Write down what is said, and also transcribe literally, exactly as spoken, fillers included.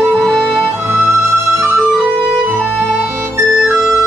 (no speech)